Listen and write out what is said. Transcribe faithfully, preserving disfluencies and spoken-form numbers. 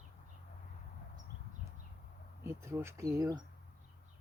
І трошки її.